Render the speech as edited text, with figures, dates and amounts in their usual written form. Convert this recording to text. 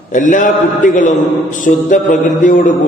എല്ലാ കുട്ടികളും ശുദ്ധ പ്രകൃതിയോട്.